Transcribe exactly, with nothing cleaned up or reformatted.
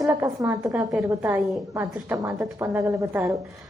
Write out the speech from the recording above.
అకస్మాత్తుగా పెరుగుతాయి. అదృష్ట మద్దతు పొందగలుగుతారు.